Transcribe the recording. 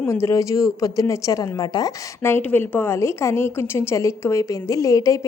ముందు రోజు పొద్దున్న వచ్చారనమాట. నైట్ వెళ్ళిపోవాలి, కానీ కొంచెం చలి ఎక్కువైపోయింది, లేట్ అయిపోయింది.